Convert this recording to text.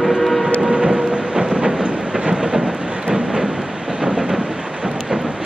(no speech)